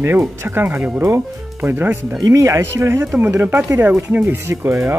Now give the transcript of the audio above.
매우 착한 가격으로 보내드리도록 하겠습니다. 이미 RC를 하셨던 분들은 배터리하고 충전기 있으실 거예요.